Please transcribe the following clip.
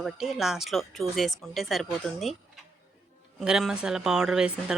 కాబట్టి లాస్ట్లో చూసేసుకుంటే సరిపోతుంది. గరం మసాలా పౌడర్ వేసిన తర్వాత.